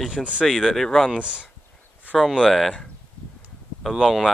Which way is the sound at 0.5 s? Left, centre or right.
Centre.